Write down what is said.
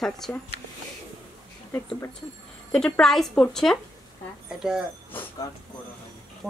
থাকছে, দেখতে পাচ্ছেন। তো এটা প্রাইস পড়ছে এটা।